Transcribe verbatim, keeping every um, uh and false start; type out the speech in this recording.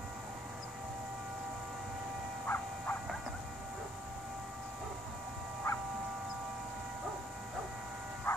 (no speech)